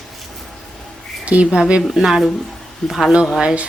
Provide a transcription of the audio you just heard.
কীভাবে নাড়ু ভালো হয়।